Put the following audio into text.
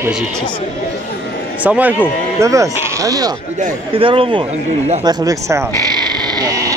ما جبتيش. السلام عليكم، لاباس؟ هانيه، كي داير الأمور؟ الحمد لله. الله يخليك الصحة.